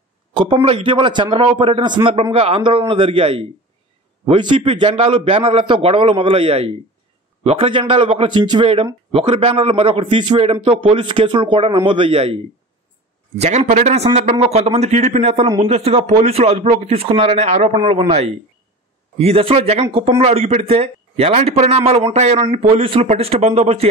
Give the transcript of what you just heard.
కుప్పంలో ఇటీవల చంద్రబాబు పర్యటన సందర్భంగా ఆందోళనలు జరిగాయి. వైసీపీ జెండాలు, బ్యానర్లతో గొడవలు మొదలయ్యాయి. ఒకరి జెండాలు ఒకరు చించివేయడం, ఒకరి బ్యానర్లు మరొకరు తీసివేయడంతో పోలీసు కేసులు కూడా నమోదయ్యాయి. జగన్ పర్యటన సందర్భంగా కొంతమంది టీడీపీ నేతలను ముందస్తుగా పోలీసులు అదుపులోకి తీసుకున్నారనే ఆరోపణలు ఉన్నాయి. ఈ దశలో జగన్ కుప్పంలో అడుగుపెడితే ఎలాంటి పరిణామాలు ఉంటాయోనని పోలీసులు పటిష్ట బందోబస్తు.